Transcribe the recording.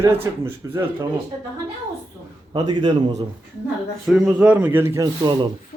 Çıkmış güzel, tamam. İşte daha ne olsun. Hadi gidelim o zaman. Şunları da Suyumuz var mı? Gelirken su alalım.